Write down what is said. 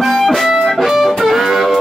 (no speech)